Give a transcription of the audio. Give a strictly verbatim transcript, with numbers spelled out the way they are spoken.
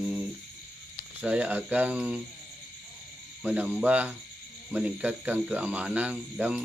Saya akan menambah, meningkatkan keamanan dan.